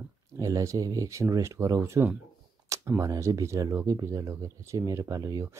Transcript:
यसलाई चाहिँ एकछिन रेस्ट गराउँछु भनेर चाहिँ भित्र लगेँ। भित्र लगेर चाहिँ मेरो पालो यो।